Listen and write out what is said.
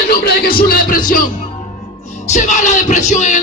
El nombre de Jesús la depresión. Se va la depresión en el